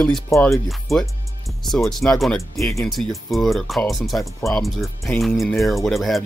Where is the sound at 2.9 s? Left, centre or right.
Centre.